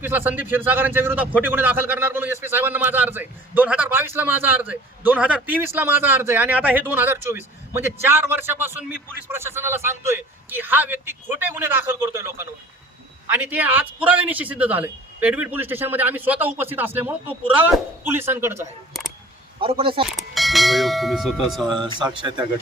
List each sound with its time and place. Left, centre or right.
0.0 s a man's voice: centre
13.3 s a man's voice: centre
19.5 s a man's voice: right
20.1 s a sound: centre
21.8 s a man's voice: centre